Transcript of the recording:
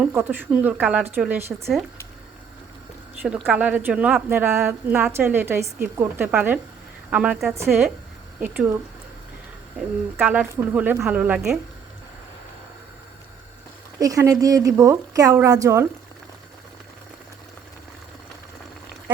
কত সুন্দর কালার চলে এসেছে। শুধু কালারের জন্য আপনারা না চাইলে এটা স্কিপ করতে পারেন। আমার কাছে একটু কালারফুল হলে ভালো লাগে। এখানে দিয়ে দিব কেওড়া জল।